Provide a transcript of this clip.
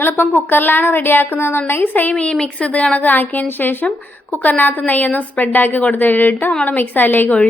നിങ്ങളിപ്പം കുക്കറിലാണ് റെഡിയാക്കുന്നതെന്നുണ്ടെങ്കിൽ സെയിം ഈ മിക്സ് ഇത് കണക്ക് ആക്കിയതിന് ശേഷം കുക്കറിനകത്ത് നെയ്യൊന്ന് സ്പ്രെഡാക്കി കൊടുത്തിട്ട് നമ്മൾ മിക്സ് അതിലേക്ക്.